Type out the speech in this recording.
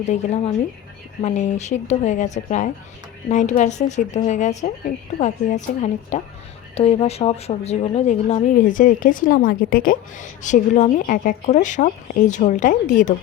দেখলাম আমি মানে সিদ্ধ হয়ে গেছে, প্রায় 90% সিদ্ধ হয়ে গেছে, একটু বাকি আছে খানিকটা। তো এবার সব সবজিগুলো যেগুলো আমি ভেজে রেখেছিলাম আগে থেকে, সেগুলো আমি এক এক করে সব এই ঝোলটায় দিয়ে দেবো।